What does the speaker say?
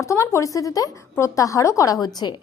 বর্তমান পরিস্থিতিতে প্রত্যাহারও করা হচ্ছে।